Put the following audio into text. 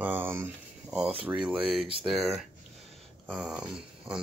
All three legs there on